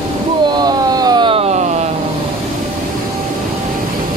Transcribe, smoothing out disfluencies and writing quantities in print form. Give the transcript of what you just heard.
Wah.